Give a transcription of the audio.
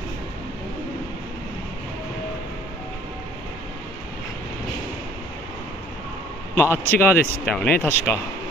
まあ、あっち側でしたよね、確か。